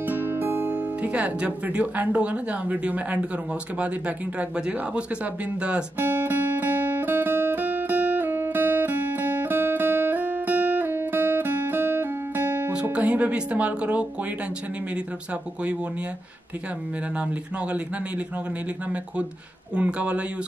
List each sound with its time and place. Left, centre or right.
0.0 s speech: right
4.4 s speech: centre
5.9 s music: right
12.9 s speech: right
17.2 s speech: right
19.7 s speech: right